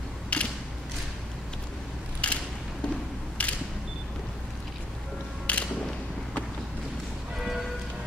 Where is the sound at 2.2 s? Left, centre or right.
Left.